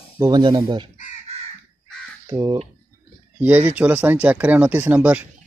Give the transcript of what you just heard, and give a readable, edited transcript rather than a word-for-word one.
52 number. तो ये जी Cholistani check करें 29 नंबर।